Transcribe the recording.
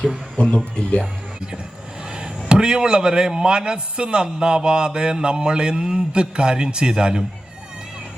ഒന്നും ഇല്ല. പ്രിയമുള്ളവരെ, മനസ്സ് നന്നാവാതെ നമ്മൾ എന്ത് കാര്യം ചെയ്താലും.